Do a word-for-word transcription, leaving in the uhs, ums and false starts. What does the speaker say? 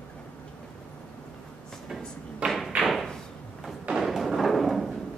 すごすぎ。